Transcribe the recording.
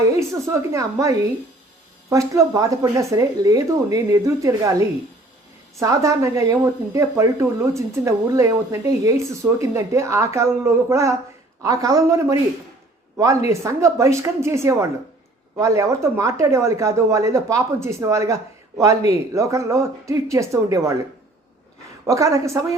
AIDS సోకిన అమ్మాయి ఫస్ట్లో బాధపడినా సరే, లేదు నేను ఎదురు తిరగాలి. సాధారణంగా ఏమవుతుందంటే పల్లెటూర్లు చిన్న చిన్న ఊర్లో ఏమవుతుందంటే ఎయిడ్స్ సోకిందంటే ఆ కాలంలో కూడా, ఆ కాలంలోనే మరి వాళ్ళని సంఘ బహిష్కరణ చేసేవాళ్ళు. వాళ్ళు ఎవరితో మాట్లాడేవాళ్ళు కాదు, వాళ్ళు ఏదో పాపం చేసిన వాళ్ళుగా వాళ్ళని లోకంలో ట్రీట్ చేస్తూ ఉండేవాళ్ళు. ఒకనొక సమయం.